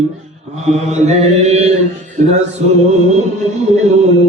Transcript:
আলে রাসূল।